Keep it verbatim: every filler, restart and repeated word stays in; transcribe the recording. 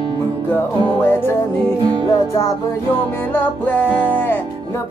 มึงก็โอเวเทนี่ละตาปโยเมละเพล